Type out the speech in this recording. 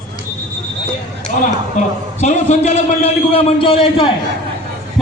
चला, चला. सर्व संचालक मंडळांनी कृपया मंचावर यायचं आहे.